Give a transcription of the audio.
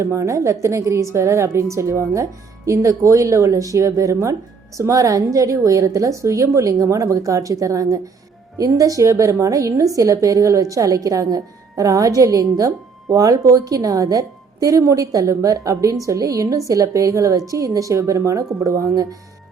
பெருமான ரத்தினகிரீஸ்வரர் அப்படின்னு சொல்லுவாங்க. இந்த கோயிலில் உள்ள சிவபெருமான் சுமார் 5 அடி உயரத்தில் சுயம்பு லிங்கமாக நமக்கு காட்சி தர்றாங்க. இந்த சிவபெருமானை இன்னும் சில பேர்கள் வச்சு அழைக்கிறாங்க. ராஜலிங்கம், வால்போக்கிநாதர், திருமுடி தழும்பர் அப்படின்னு சொல்லி இன்னும் சில பேர்களை வச்சு இந்த சிவபெருமானை கும்பிடுவாங்க.